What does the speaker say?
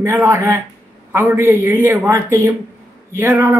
மேலாக அவருடைய எளிய வாழ்க்கையும் ஏராள.